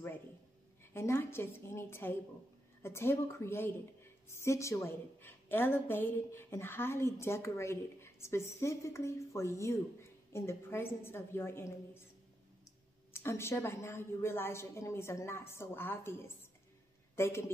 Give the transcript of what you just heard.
Ready. And not just any table, a table created, situated, elevated, and highly decorated specifically for you in the presence of your enemies. I'm sure by now you realize your enemies are not so obvious. They can be